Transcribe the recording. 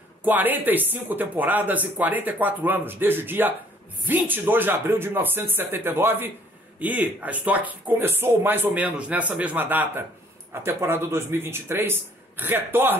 45 temporadas e 44 anos, desde o dia 22 de abril de 1979. E a Stock começou mais ou menos nessa mesma data, a temporada 2023, retorna.